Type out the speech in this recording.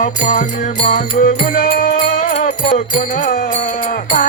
पाणी मागू गुणा कोणा.